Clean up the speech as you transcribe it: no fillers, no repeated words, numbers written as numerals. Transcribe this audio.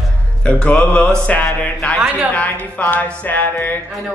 The good little Saturn, 1995 Saturn. I know.